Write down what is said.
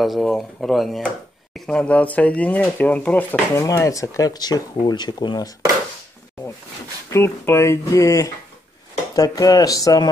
Показывал ранее. Их надо отсоединять, и он просто снимается как чехольчик у нас. Вот. Тут, по идее, такая же самая.